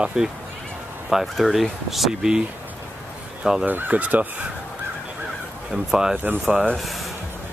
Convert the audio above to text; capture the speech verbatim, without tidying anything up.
Coffee, five thirty, C B, all the good stuff. M five, M five.